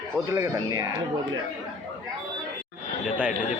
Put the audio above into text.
పోతులే కదా అన్నీ. జత ఎట్లా?